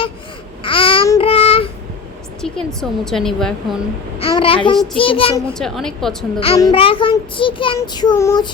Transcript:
আমরা চিকেন সমুচা নিব এখন। আমরা এখন চিকেন সমুচা অনেক পছন্দ করে। আমরা এখন চিকেন সমুচা।